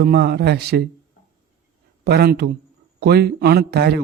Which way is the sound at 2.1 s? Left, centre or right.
Right.